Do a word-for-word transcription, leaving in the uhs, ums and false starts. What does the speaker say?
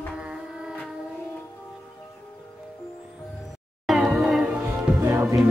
There'll be